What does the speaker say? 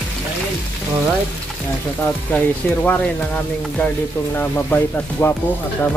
Alright. Shout out kay Sir Warren, ang aming guard dito na mabait at gwapo at